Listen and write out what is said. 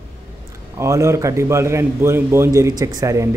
All over కడ్డీ border and bone zari check sari అండి.